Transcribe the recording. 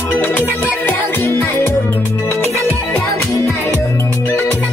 Kisa m te fè w ki mal o? Kisa m te fè w ki mal o?